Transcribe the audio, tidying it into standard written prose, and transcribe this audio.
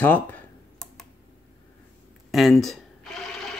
Top and.